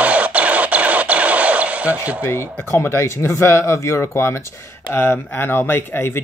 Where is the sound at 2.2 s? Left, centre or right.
Left.